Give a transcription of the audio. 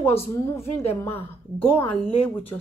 Was moving the man, go and lay with your.